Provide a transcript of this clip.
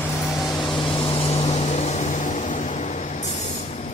(no speech)